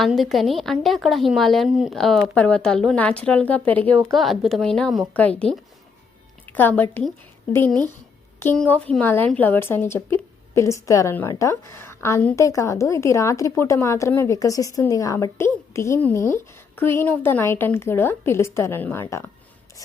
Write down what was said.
అందుకని అంటే అక్కడ హిమాలయన్ పర్వతాల్లో న్యాచురల్గా పెరిగే ఒక అద్భుతమైన మొక్క ఇది. కాబట్టి దీన్ని king of Himalayan flowers అని చెప్పి పిలుస్తారనమాట. అంతేకాదు, ఇది రాత్రిపూట మాత్రమే వికసిస్తుంది కాబట్టి దీన్ని queen of the night అని కూడా పిలుస్తారనమాట.